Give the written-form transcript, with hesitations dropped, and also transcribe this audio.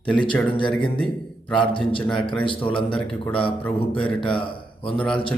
తెలియచేయడం జరిగింది. ప్రార్థించిన క్రైస్తవులందరికీ కూడా ప్రభు పేరిట వందనాలు.